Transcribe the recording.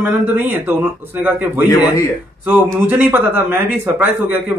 मेनन तो नहीं है? तो उसने कहा कि वही है। सो मुझे नहीं पता था, मैं भी सरप्राइज हो गया कि।